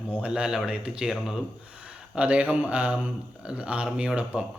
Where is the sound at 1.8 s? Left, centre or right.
Right.